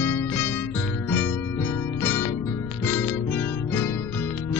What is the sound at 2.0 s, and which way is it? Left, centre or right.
Music, left.